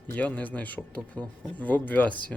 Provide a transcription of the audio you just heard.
Я не знайшов. Тобто в обв'язці.